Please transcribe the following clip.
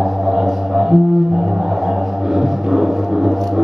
(no speech)